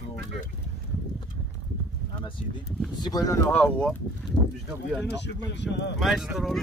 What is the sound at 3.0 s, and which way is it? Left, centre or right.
Speech, left.